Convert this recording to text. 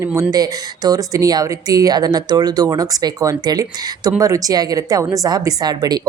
ಮುಂದೆ ತೋರಿಸ್ತೀನಿ ಯಾವ ರೀತಿ ಅದನ್ನು ತೊಳೆದು ಒಣಗಿಸ್ಬೇಕು ಅಂತೇಳಿ. ತುಂಬ ರುಚಿಯಾಗಿರುತ್ತೆ, ಅವನು ಸಹ ಬಿಸಾಡಬೇಡಿ.